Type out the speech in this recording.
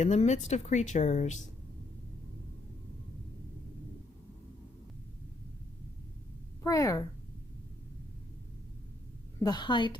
In the midst of creatures. Prayer. The height